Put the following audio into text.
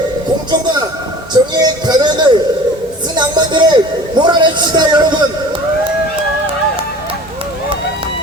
공정과 정의의 가면을 쓴 악마들을 몰아냅시다, 여러분.